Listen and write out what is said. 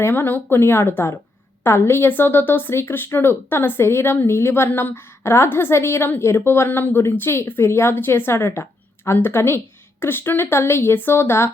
ప్రేమను కొనియాడుతారు. తల్లి యశోదతో శ్రీకృష్ణుడు తన శరీరం నీలివర్ణం, రాధ శరీరం ఎరుపు వర్ణం గురించి ఫిర్యాదు చేశాడట. అందుకని కృష్ణుని తల్లి యశోద.